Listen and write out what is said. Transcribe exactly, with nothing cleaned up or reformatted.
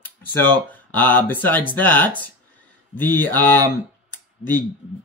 So uh, besides that, the, um, the